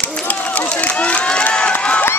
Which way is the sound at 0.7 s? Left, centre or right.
Left.